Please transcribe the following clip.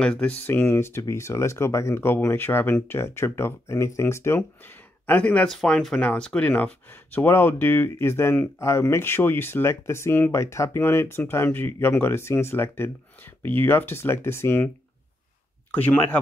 As this scene needs to be. So let's go back into global, make sure I haven't tripped off anything still. And I think that's fine for now. It's good enough. So what I'll do is then I'll make sure you select the scene by tapping on it. Sometimes you haven't got a scene selected, but you have to select the scene because you might have